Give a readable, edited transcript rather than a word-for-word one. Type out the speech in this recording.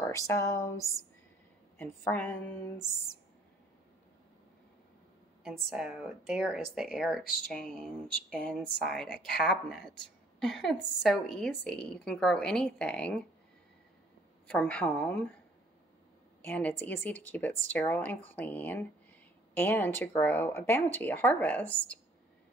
Ourselves and friends. And so there is the air exchange inside a cabinet. It's so easy. You can grow anything from home, and it's easy to keep it sterile and clean and to grow a bounty, a harvest.